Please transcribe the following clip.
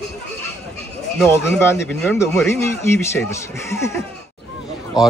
Ne olduğunu ben de bilmiyorum da umarım iyi bir şeydir.